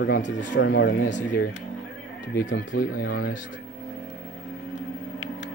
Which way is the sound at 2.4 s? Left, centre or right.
Left.